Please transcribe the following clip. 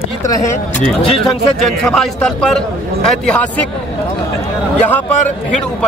जीत रहे हैं, जिस ढंग से जनसभा स्थल पर ऐतिहासिक यहाँ पर भीड़।